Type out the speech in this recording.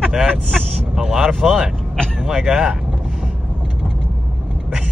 That's a lot of fun. Oh my God.